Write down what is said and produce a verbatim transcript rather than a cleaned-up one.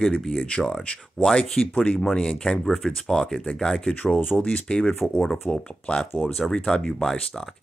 Going to be in charge. Why keep putting money in Ken Griffin's pocket? The guy controls all these payment for order flow platforms every time you buy stock.